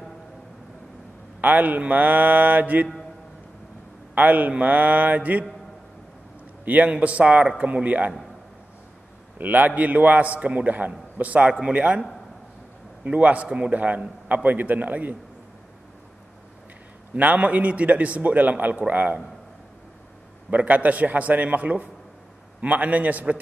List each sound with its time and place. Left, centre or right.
1.4 s a man's voice: right
4.1 s a man's voice: right
6.6 s a man's voice: right
9.4 s a man's voice: right
13.0 s a man's voice: right
17.1 s a man's voice: right
20.4 s a man's voice: right